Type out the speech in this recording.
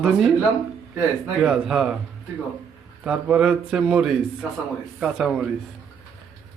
রাঁধুনি। দিলাম পেঁয়াজ নাকি? পেঁয়াজ, হ্যাঁ। ঠিক আছে। তারপরে হচ্ছে মরিচ, কাঁচামরিচ। কাঁচা মরিচ।